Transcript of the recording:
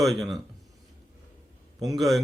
வைக்கணும். பொங்க.